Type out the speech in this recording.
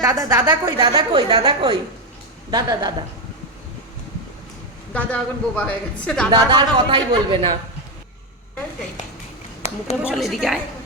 দাদা দাদা কই, দাদা কই, দাদা কই, দাদা দাদা। দাদা এখন বোবা হয়ে গেছে। দাদা আর কথাই বলবে না। মুখে বল, এদিকে আয়।